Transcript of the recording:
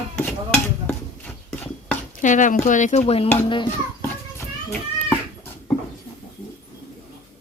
ใช่แบบมันควรจะคือบ่เห็นมนต์เลย